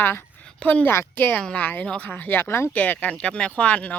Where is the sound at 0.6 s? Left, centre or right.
Centre.